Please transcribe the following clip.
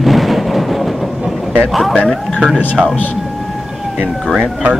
At the Bennett Curtis House in Grant Park,